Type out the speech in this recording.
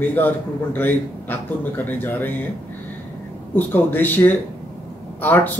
Mega recruitment drive Nagpur में करने जा रहे हैं। उसका उद्देश्य 800।